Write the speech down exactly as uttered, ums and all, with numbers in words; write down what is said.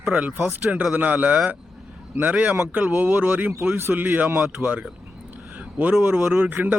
April ஃபஸ்ட்டுன்றதுனால நிறைய மக்கள் ஒவ்வொருவரையும் பொய் சொல்லி ஏமாற்றுவார்கள். ஒருவர் ஒருவர் கிண்டல்.